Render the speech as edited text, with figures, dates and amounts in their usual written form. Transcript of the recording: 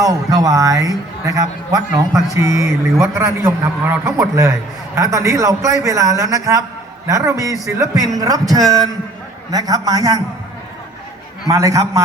ถวายนะครับ วัดหนองผักชี หรือวัดราชนิยมธรรมของเราทั้งหมดเลยนะตอนนี้เราใกล้เวลาแล้วนะครับนะเรามีศิลปินรับเชิญนะครับมายัง มาเลยครับมา